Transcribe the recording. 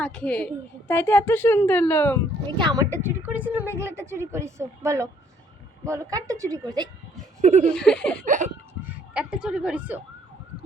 মাখে, তাই তো এত সুন্দর লোম। তুমি কি আমারটা চুরি করেছো না মেঘলাটা চুরি করেছো? বলো বলো, কারটা চুরি করেছো? এই। কারটা চুরি করেছো?